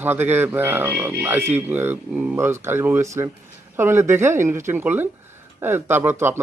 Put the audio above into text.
থানা থেকে আইসি কালীবাবু এসেছিলেন, সব মিলে দেখে ইনভেস্টিগেশন করলেন। তারপর তো আপনার।